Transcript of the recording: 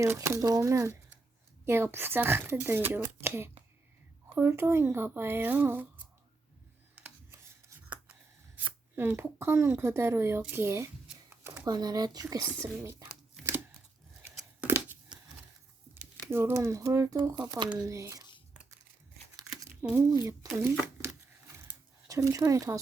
이렇게 놓으면 얘가 부자가 되는 이렇게 홀더인가 봐요. 포카는 그대로 여기에 보관을 해주겠습니다. 요런 홀더가 많네요. 너무 예쁘네. 천천히 다.